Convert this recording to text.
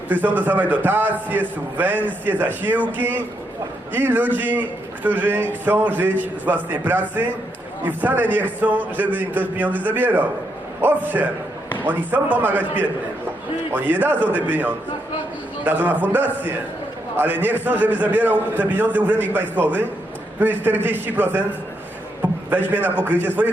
Którzy chcą dostawać dotacje, subwencje, zasiłki i ludzi, którzy chcą żyć z własnej pracy i wcale nie chcą, żeby im ktoś pieniądze zabierał. Owszem, oni chcą pomagać biednym. Oni je dadzą te pieniądze. Dadzą na fundację, ale nie chcą, żeby zabierał te pieniądze urzędnik państwowy, który 40% weźmie na pokrycie swoich